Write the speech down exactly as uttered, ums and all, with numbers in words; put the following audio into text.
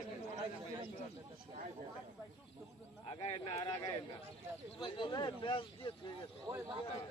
আগায় না আর আগায় না।